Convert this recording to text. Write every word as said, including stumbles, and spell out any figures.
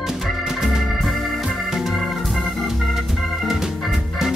(no speech)